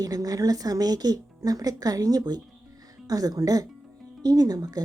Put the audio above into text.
ഇണങ്ങാനുള്ള സമയമൊക്കെ നമ്മുടെ കഴിഞ്ഞു പോയി. അതുകൊണ്ട് ഇനി നമുക്ക്